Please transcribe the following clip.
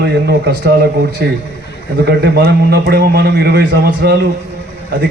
ఎన్నో కష్టాల కూర్చి, ఎందుకంటే మనం ఉన్నప్పుడేమో మనం 20 సంవత్సరాలు.